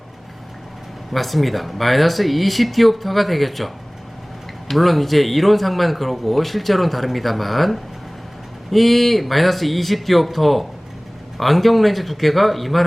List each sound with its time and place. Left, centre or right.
1.1 s speech: centre
4.7 s speech: centre